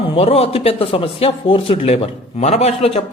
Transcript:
మరో అతిపెద్ద సమస్య ఫోర్స్డ్ లేబర్. మన భాషలో